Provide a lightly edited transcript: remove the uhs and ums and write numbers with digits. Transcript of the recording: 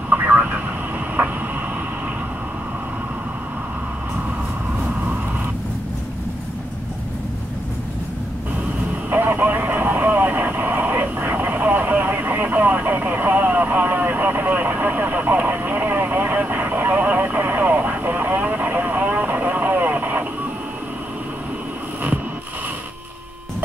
I'll be around distance. Vehicle are taking fire on our primary and secondary positions, request immediate engagement from overhead control. Engage, engage, engage.